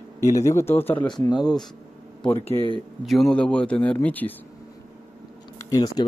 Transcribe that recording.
Y les digo que todo está relacionado porque yo no debo de tener michis. Y los que